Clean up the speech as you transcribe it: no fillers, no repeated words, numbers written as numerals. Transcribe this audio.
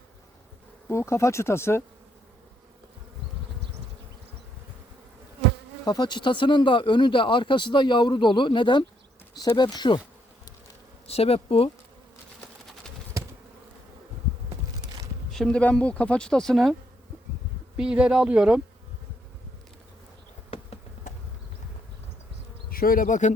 Bu kafa çıtası. Kafa çıtasının da önü de arkası da yavru dolu. Neden? Sebep şu. Sebep bu. Şimdi ben bu kafa çıtasını bir ileri alıyorum. Şöyle bakın.